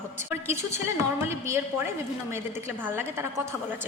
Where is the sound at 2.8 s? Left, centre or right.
Centre.